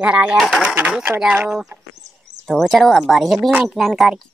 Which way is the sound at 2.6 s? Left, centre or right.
Centre.